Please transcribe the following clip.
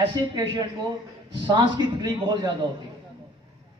ऐसे पेशेंट को सांस की तकलीफ बहुत ज़्यादा होती है।